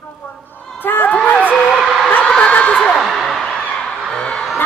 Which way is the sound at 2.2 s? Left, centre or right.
Left.